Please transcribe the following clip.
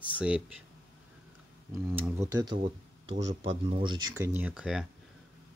Цепь. Вот это вот тоже подножечка некая.